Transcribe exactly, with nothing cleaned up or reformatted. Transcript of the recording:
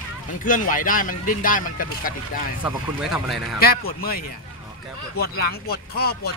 มันเคลื่อนไหวได้มันดิ้นได้มันกระดุกกระดิกได้ สรรพคุณไว้ทำอะไรนะครับ แก้ปวดเมื่อยเฮีย อ๋อแก้ปวด ปวดหลังปวดข้อปวด